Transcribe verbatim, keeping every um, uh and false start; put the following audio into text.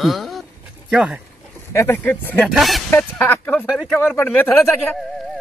ક્યો હે? એ તો કુછ ચાકો ફરી ખબર પણ મેં થોડા ચાખ્યા.